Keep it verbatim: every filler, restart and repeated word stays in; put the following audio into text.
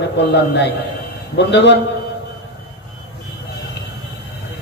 কল্যাণ নাই। বন্ধুগণ।